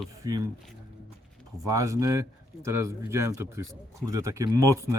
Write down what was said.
Film poważny. Teraz widziałem, to jest kurde takie mocne.